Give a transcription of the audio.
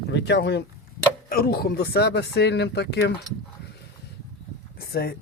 Витягуємо рухом до себе сильним таким. Цей.